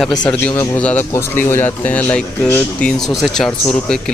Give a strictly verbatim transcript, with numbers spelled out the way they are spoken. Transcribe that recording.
यहाँ पे सर्दियों में बहुत ज़्यादा कॉस्टली हो जाते हैं, लाइक तीन सौ से चार सौ रुपये।